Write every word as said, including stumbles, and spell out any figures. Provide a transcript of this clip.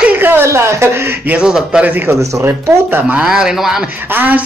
Hija de la... Y esos doctores hijos de su reputa madre, no mames. Ah,